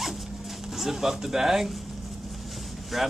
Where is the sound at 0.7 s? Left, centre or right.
Centre.